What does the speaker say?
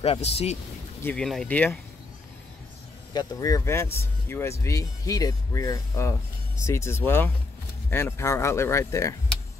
Grab a seat, give you an idea. Got the rear vents, USV, heated rear seats as well, and a power outlet right there.